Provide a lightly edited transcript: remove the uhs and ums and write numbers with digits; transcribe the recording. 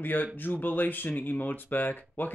The jubilation emote's back. What